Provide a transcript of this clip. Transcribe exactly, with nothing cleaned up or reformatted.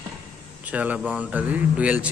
చాలా బాగుంటుంది. డ్యూయల్.